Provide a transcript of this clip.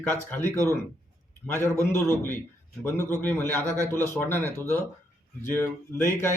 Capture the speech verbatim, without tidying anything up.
काच खाली करून माझ्यावर बंदूक रोखली. बंदूक रोखली, म्हणले, आता काय तुला सोडणार नाही, तुझं जे लई काय.